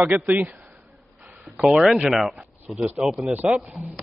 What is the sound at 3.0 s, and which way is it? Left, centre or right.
Speech, centre.